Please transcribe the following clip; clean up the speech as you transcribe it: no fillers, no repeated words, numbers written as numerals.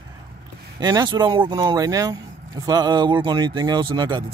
And that's what I'm working on right now. If I work on anything else and I got the